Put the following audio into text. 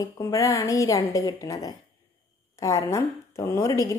ഗുണിക്കുമ്പോഴാണ് ഈ 2 കിട്ടുന്നത്. കാരണം 90 ഡിഗ്രി.